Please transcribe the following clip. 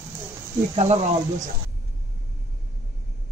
ఈ కలర్ రావాలి దోశ.